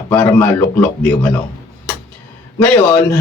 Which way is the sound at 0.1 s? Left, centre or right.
Centre.